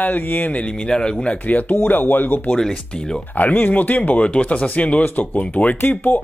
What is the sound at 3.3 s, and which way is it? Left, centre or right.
Speech, left.